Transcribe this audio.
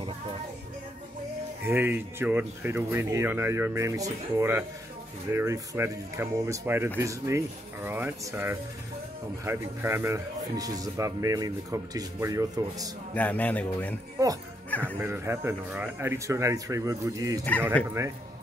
Not a problem. Hey, Jordan, Peter Wynn here. I know you're a Manly supporter. Very flattered you've come all this way to visit me. All right, so I'm hoping Parramatta finishes above Manly in the competition. What are your thoughts? No, Manly will win. Oh, can't let it happen, all right. 82 and 83 were good years. Do you know what happened there?